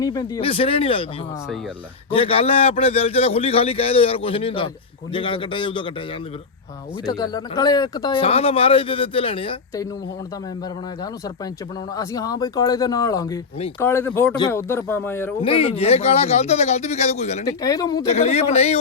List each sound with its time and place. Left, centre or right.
0.0 s speech: centre
2.0 s speech: centre
7.1 s speech: centre
11.9 s speech: centre